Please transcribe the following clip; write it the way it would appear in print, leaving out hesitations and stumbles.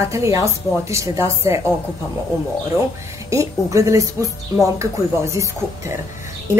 Natalija i ja smo otišli da se okupamo u moru i ugledali smo momka koji vozi skuter. I